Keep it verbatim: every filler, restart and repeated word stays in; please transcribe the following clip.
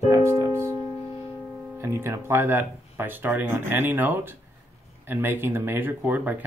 Half steps. And you can apply that by starting on any note and making the major chord by